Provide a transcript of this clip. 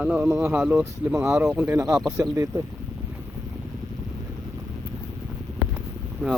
Ano, mga halos 5 araw akong di nakapasyal dito.